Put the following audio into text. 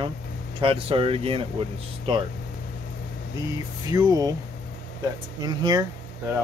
Tried to start it again, it wouldn't start. The fuel that's in here that I